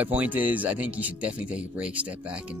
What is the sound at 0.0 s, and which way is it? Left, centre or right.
Speech, centre.